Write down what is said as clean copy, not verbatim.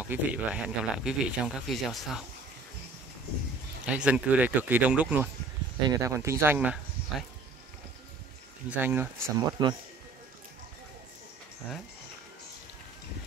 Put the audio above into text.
Quý vị và hẹn gặp lại quý vị trong các video sau. Đấy, dân cư đây cực kỳ đông đúc luôn. Đây người ta còn kinh doanh mà. Đấy. Kinh doanh luôn, sầm uất luôn. Đấy.